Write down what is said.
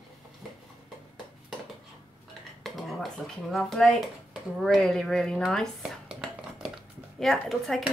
Oh, that's looking lovely. Really, really nice. Yeah, it'll take a